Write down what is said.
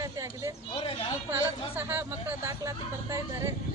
ಆಗಿದೆ. ಈ ಪಾಲಕರು ಸಹ ಮಕ್ಕಳ ದಾಖಲಾತಿ ಬರ್ತಾ ಇದ್ದಾರೆ.